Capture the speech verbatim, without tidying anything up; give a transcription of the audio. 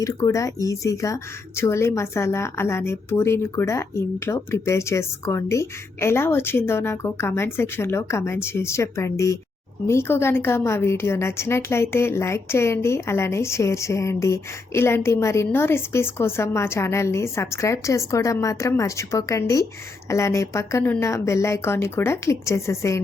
మీరు కూడా ఈజీగా చోలే మసాలా అలానే పూరీని కూడా ఇంట్లో ప్రిపేర్ చేసుకోండి. ఎలా వచ్చిందో నాకు కమెంట్ సెక్షన్లో కమెంట్ చేసి చెప్పండి. మీకు కనుక మా వీడియో నచ్చినట్లయితే లైక్ చేయండి, అలానే షేర్ చేయండి. ఇలాంటి మరెన్నో రెసిపీస్ కోసం మా ఛానల్ని సబ్స్క్రైబ్ చేసుకోవడం మాత్రం మర్చిపోకండి. అలానే పక్కనున్న బెల్ ఐకాన్ని కూడా క్లిక్ చేసేసేయండి.